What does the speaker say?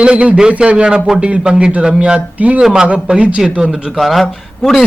நிலையில் தேசிய அளவிலான போட்டியில் பங்கேற்ற ரம்யா தீவிரமாக பயிற்சி எடுத்து வந்துட்டு இருக்காராம். கூடிய